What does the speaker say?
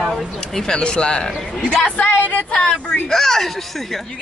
He finna slide. You got saved that time, Bree. You